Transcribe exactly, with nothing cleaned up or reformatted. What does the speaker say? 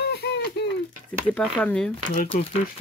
C'était pas fameux. Dracaufeu.